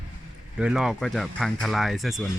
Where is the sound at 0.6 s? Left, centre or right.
Centre.